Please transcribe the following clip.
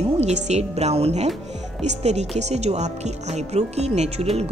हूँ, ये shade brown है। इस तरीके से जो आपकी आईब्रो की नेचुरल।